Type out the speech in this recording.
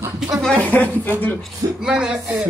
Це дуже. В мене.